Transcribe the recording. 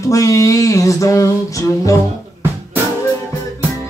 Please don't you know?